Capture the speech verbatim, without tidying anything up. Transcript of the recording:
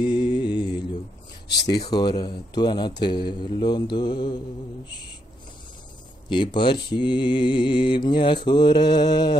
Ήλιο στη χώρα του ανατέλλοντος. Υπάρχει μια χώρα.